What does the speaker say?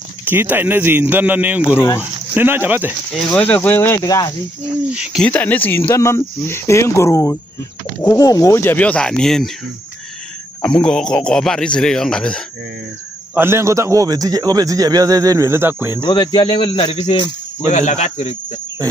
Kit any nesindanon en koroi. Nino chapati? Koibe kwendi kasit. Kit any nesindanon en koroi ko kongoon chepyosani en yu. Amun kobar isireyon kabisa. Alen kobeti chepyoset en yu ele takwendi. Kobeti alen kole naribis en yu. Nyokolabat korekto.